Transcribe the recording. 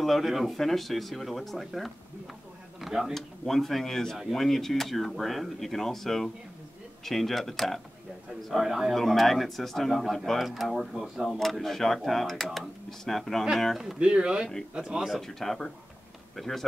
Loaded and finished, so you see what it looks like there. You got me? One thing is, when you choose your brand, you can also change out the tap. All right, I have a little magnet system, here's a Bud, Howard Cosell Monday Night shock top. You snap it on there. Do you really? That's awesome. You got your tapper. But here's how